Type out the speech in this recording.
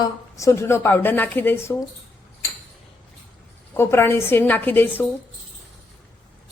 સૂંઠનો powder નાખી દઈશું, કોપરાની સીણ નાખી દઈશું.